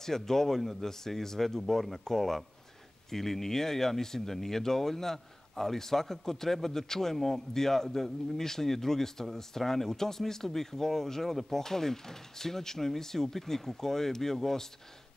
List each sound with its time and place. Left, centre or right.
0.0 s speech: centre